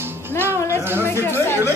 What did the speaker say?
No, let's go make your You're late.